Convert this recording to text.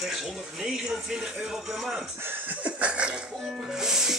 Slechts €129 per maand.